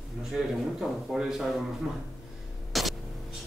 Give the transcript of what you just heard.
No sé, pregunto, a lo mejor es algo normal.